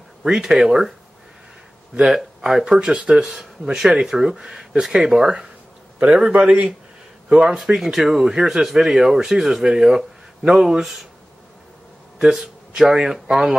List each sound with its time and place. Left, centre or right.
0.2 s speech: centre
2.0 s a man's voice: centre
7.5 s speech: centre
12.2 s speech: centre